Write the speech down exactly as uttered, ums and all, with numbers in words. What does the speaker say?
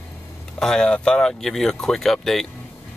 I uh, thought I'd give you a quick update.